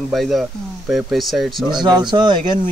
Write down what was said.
By the pesticides. This is also again.